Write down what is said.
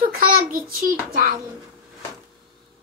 Color the tree, Daddy.